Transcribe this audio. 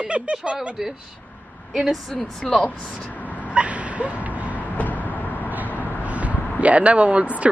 Childish. Innocence lost. Yeah, no one wants to